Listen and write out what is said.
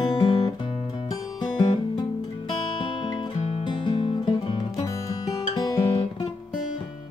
(no speech)